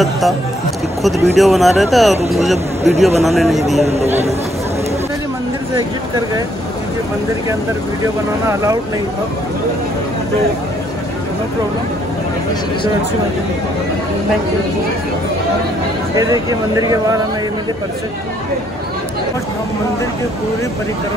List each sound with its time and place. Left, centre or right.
1.0 s speech: centre
2.5 s speech: right
3.3 s speech: centre
3.8 s speech: right
5.8 s speech: centre
16.2 s speech: centre